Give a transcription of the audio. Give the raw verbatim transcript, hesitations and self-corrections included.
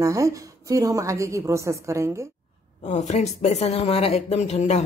है, फिर हम आगे की प्रोसेस करेंगे। फ्रेंड्स, बेसन हमारा एकदम ठंडा।